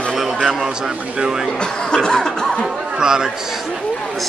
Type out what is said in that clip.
The little demos I've been doing, different products. The